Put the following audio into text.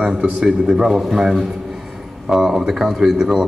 To see the development of the country develop.